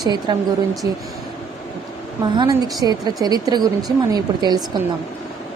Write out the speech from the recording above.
క్షేత్రం గురించి, మహానంది క్షేత్ర చరిత్ర గురించి మనం ఇప్పుడు తెలుసుకుందాం.